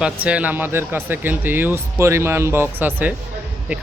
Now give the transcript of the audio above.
পাচ্ছেন আমাদের কাছে কিন্তু হিউজ পরিমাণ বক্স আছে।